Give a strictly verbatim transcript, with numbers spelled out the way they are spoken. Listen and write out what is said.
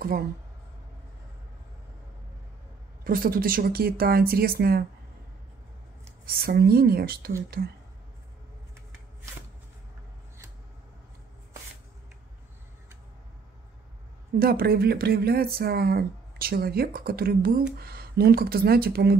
К вам. Просто тут еще какие-то интересные сомнения, что это. Да, проявля- проявляется человек, который был, но он как-то, знаете, помутился.